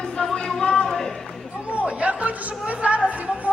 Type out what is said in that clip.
Завоювали. Тому я хочу, щоб ви зараз йому.